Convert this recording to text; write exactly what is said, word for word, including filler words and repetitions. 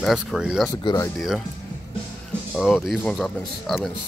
That's crazy. That's a good idea. Oh, these ones I've been I've been.